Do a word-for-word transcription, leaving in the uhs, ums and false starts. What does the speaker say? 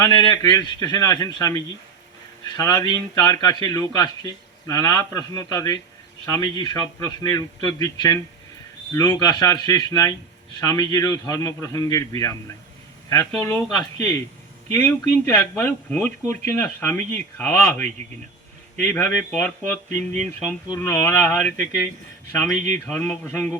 রাজস্থানের এক রেল স্টেশনে আছেন স্বামীজি। সারাদিন তার কাছে লোক আসছে, নানা প্রশ্ন তাদের। স্বামীজি সব প্রশ্নের উত্তর দিচ্ছেন। লোক আসার শেষ নাই, স্বামীজিরও ধর্ম প্রসঙ্গের বিরাম নাই। এত লোক আসছে, কেউ কিন্তু একবারও খোঁজ করছে না স্বামীজির খাওয়া হয়েছে কিনা। এইভাবে পরপর তিন দিন সম্পূর্ণ অনাহারে থেকে স্বামীজি ধর্ম প্রসঙ্গ।